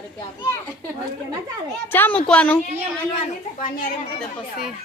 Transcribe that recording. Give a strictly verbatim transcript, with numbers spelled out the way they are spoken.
ચા મૂકવાનું? પછી.